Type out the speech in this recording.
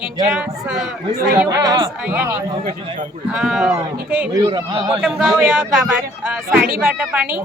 यांच्या संयुक्त याने इथे कोटमगाव या गावात साडी वाटप आणि.